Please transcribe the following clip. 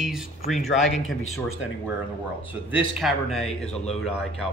Green Dragon can be sourced anywhere in the world. So this Cabernet is a Lodi, California.